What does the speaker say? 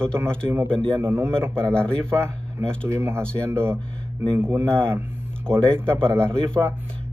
Nosotros no estuvimos vendiendo números para la rifa, no estuvimos haciendo ninguna colecta para la rifa.